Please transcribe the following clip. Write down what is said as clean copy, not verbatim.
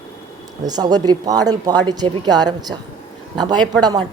அந்த சகோதரி பாடல் பாடி செபிக்க ஆரம்பித்தா, நான் பயப்பட மாட்டேன்.